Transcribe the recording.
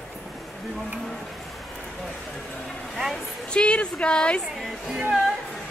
Cheers, guys! Cheers.